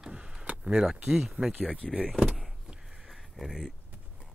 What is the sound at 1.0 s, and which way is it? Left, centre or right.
A man's voice, centre.